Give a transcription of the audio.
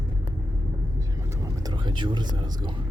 Idziemy, tu mamy trochę dziur, zaraz go.